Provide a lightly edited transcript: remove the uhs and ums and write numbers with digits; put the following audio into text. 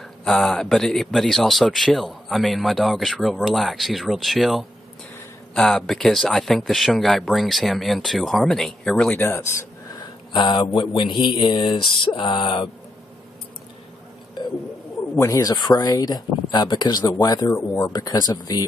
But he's also chill. I mean, my dog is real relaxed. He's real chill because I think the Shungite brings him into harmony. It really does. When he is afraid because of the weather or because of the